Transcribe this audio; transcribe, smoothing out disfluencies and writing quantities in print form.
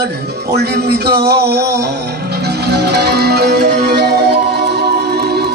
올립니다.